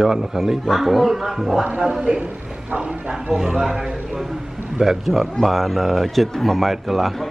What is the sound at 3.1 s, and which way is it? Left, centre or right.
A man's voice, centre.